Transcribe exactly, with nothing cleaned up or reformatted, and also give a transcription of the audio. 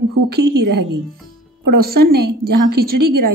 भूखी ही रह गई। पड़ोसन ने जहां खिचड़ी गिराई।